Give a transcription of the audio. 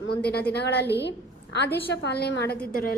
ಮುಂದಿನ ದಿನಗಳಲ್ಲಿ ಆದೇಶ ಪಾಲನೆ ಮಾಡದಿದ್ದರೆ.